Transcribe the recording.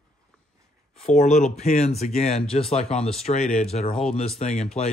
Four little pins again, just like on the StraitEdge, that are holding this thing in place.